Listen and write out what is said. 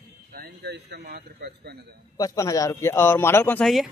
Shine का इसका मात्र 55,000। 55,000 रुपया। और मॉडल कौन सा है ये?